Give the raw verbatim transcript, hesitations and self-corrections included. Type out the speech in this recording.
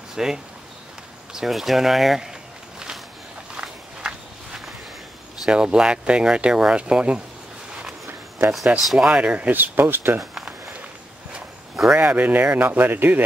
See? See what it's doing right here? See that little black thing right there where I was pointing? That's that slider. It's supposed to grab in there and not let it do that.